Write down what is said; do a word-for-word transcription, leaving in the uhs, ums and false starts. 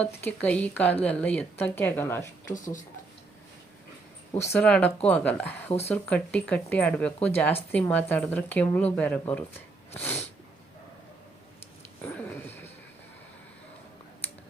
ಹೊತ್ತಿಗೆ ಕೈ ಕಾಲು ಎಲ್ಲ ಎತ್ತಕ್ಕೆ ಆಗಲ್ಲ, ಅಷ್ಟು ಸುಸ್ತು. ಉಸಿರಾಡೋಕ್ಕೂ ಆಗಲ್ಲ. ಉಸಿರು ಕಟ್ಟಿ ಕಟ್ಟಿ ಆಡಬೇಕು. ಜಾಸ್ತಿ ಮಾತಾಡಿದ್ರೆ ಕೆಮ್ಮಲು ಬೇರೆ ಬರುತ್ತೆ.